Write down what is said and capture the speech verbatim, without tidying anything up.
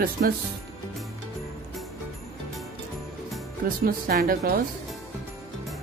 Christmas Christmas Santa Claus.